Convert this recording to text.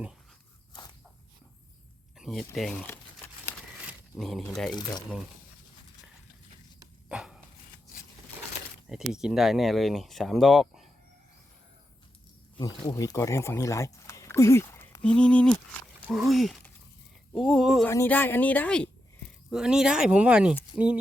อันนี้เห็ดแดง นี่นี่ได้อีกดอกหนึ่ง ไอ้ที่กินได้แน่เลยนี่สามดอก นี่โอ้ยกอแดงฝั่งนี้หลายอุ้ยอุ้ยนี่นี่นี่นี่อุ้ย โอ้อันนี้ได้ อันนี้ได้ เอออันนี้ได้ผมว่านี่นี่